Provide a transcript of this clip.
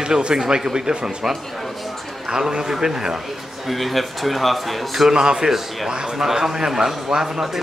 Little things make a big difference, man. How long have you been here? We've been here for 2.5 years. 2.5 years? Yeah. Why haven't I come here, man? Why haven't I been?